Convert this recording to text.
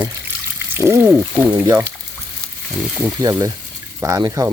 อู้กุ้งอย่างเดียว อันนี้กุ้งเพียบเลยปลาไม่เข้า